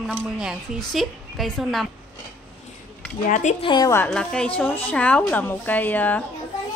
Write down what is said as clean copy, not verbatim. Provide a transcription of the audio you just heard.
50.000 free ship, cây số 5. Dạ tiếp theo ạ là cây số 6 là một cây.